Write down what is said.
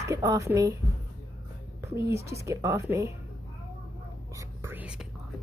Get off me. Please just get off me. Just please get off me.